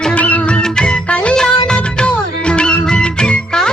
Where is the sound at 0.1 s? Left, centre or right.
Left.